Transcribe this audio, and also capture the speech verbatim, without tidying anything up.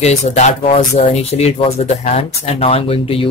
Okay, so that was uh, initially it was with the hands, and now I'm going to use